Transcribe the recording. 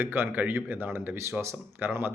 എടുക്കാൻ കഴിയും എന്നാണ് എന്റെ വിശ്വാസം. കാരണം.